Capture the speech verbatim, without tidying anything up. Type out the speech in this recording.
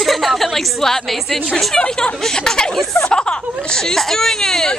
Like slap Mason. You're cheating on Addie, stop. She's doing it.